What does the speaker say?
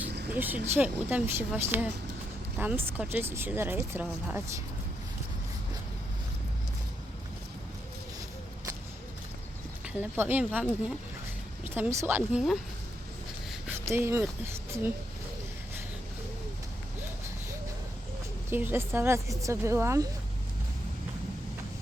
Jeszcze dzisiaj uda mi się właśnie tam skoczyć i się zarejestrować. Ale powiem wam, nie, że tam jest ładnie, nie? W tej restauracji, co byłam.